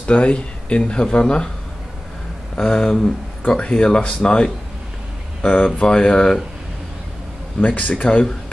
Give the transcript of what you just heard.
Day in Havana. Got here last night via Mexico.